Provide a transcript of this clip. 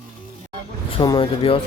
সম্মানিত ভিউয়ার্স।